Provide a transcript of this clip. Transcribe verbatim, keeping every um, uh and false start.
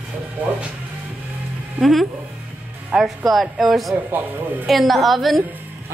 Mm-hmm. That's good. It was in the oven.